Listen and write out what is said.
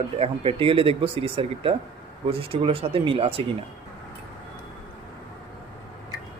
এখন প্র্যাকটিক্যালি দেখব সিরিজ সার্কিটটা বৈশিষ্ট্যগুলোর সাথে মিল আছে কিনা।